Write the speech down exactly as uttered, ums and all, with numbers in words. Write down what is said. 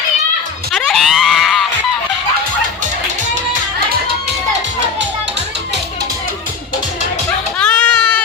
अरे.